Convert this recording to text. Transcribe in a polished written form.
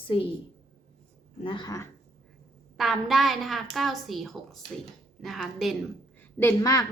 4 นะคะ ตามได้นะคะ 9464 นะคะ เด่นเด่นมาก